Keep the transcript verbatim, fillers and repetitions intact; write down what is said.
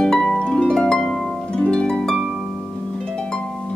(no speech)